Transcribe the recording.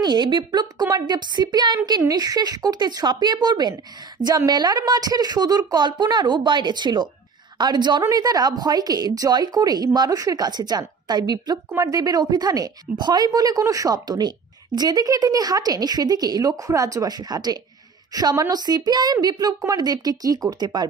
নিয়ে বিপ্লব কুমার দেব সিপিআইএমকে নিঃশেষ করতে ঝাঁপিয়ে পড়বেন, যা মেলার মাঠের সুদূর কল্পনারও বাইরে ছিল। আর জননেতারা ভয়কে জয় করেই মানুষের কাছে যান। তাই বিপ্লব কুমার দেবের অভিধানে ভয় বলে কোনো শব্দ নেই। যেদিকে তিনি হাঁটেন সেদিকে লক্ষ্য রাজ্যবাসী হাঁটে। সামান্য সিপিআইএম বিপ্লব কুমার দেবকে কি করতে পারবে?